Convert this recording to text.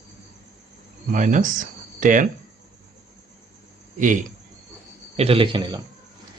Minus tan A, এটা লিখে নিলাম।